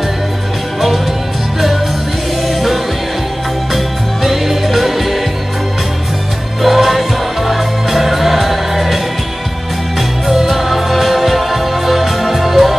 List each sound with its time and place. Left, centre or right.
0.7 s music: centre
2.4 s music: centre
6.6 s music: centre
10.2 s music: centre